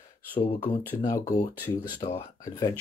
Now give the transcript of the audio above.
So we're going to now go to the Star Adventure.